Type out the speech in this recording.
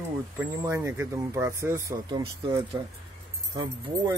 Понимание к этому процессу, о том, что это боль.